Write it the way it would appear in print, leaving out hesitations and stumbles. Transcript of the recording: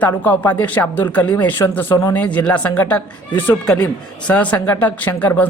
तालुका उपाध्यक्ष अब्दुल कलीम, यशवंत सोनोने, जिल्हा संघटक युसुफ कलीम, सहसंघटक शंकर.